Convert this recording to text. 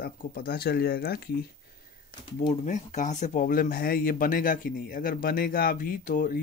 आपको पता चल जाएगा कि बोर्ड में कहाँ से प्रॉब्लम है, ये बनेगा कि नहीं। अगर बनेगा भी तो।